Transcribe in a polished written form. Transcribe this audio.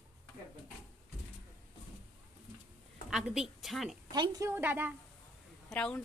अगदी छान आहे. Thank you दादा. राऊंड.